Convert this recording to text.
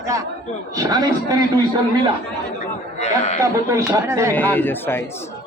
স্বামী স্ত্রী দুইজন মিলা একটা বোতল 7 দিন খান। এই যে সাইজ।